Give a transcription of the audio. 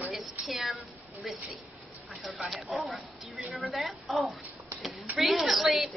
Is Tim Lissy. I hope I have that right. Do you remember that? Oh. Recently,